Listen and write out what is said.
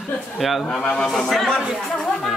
มา มา มา มา มา